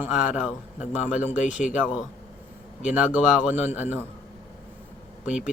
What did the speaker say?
Araw, nagmamalunggay shake ako. Ginagawa ko nun, ano, pumipit.